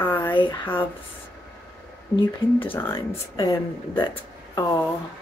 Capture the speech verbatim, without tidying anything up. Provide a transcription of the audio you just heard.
I have new pin designs um, that are